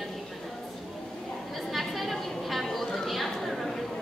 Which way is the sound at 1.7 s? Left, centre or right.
Centre.